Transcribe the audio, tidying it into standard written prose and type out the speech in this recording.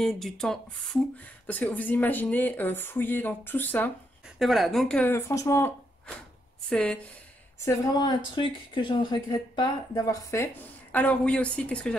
Du temps fou, parce que vous imaginez fouiller dans tout ça. Mais voilà, donc franchement, c'est vraiment un truc que je ne regrette pas d'avoir fait. Alors oui aussi, qu'est-ce que